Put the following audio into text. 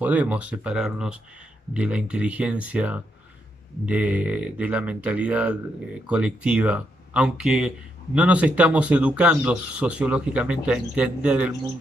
Podemos separarnos de la inteligencia, de la mentalidad colectiva, aunque no nos estamos educando sociológicamente a entender el mundo.